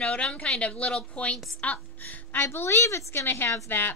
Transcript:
Pronotum kind of little points up. I believe it's going to have that.